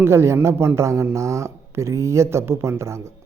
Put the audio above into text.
ஆண்கள் என்ன பண்ணுறாங்கன்னா பெரிய தப்பு பண்ணுறாங்க.